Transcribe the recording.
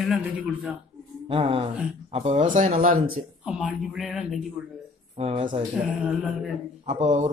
எல்லாம் கட்டி கொடுத்தான். ஆ. அப்போ விவசாயம் நல்லா இருந்துச்சு. ஆமாம், 5 பிள்ளையெல்லாம் கட்டி கொடுத்தது. விவசாயத்தில் நல்லா. அப்போ ஒரு.